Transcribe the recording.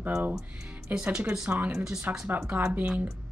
Bow is such a good song, and it just talks about God being